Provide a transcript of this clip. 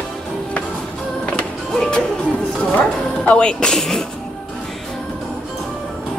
Wait, this isn't the store. Oh, wait.